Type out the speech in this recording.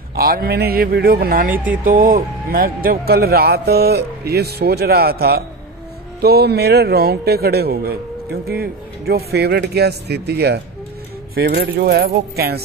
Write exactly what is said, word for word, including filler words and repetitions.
आज मैंने ये वीडियो बनानी थी, तो मैं जब कल रात ये सोच रहा था तो मेरे रोंगटे खड़े हो गए, क्योंकि जो फेवरेट की स्थिति है, फेवरेट जो है वो कैंसर।